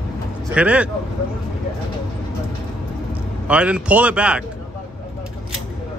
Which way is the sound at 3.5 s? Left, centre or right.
Centre.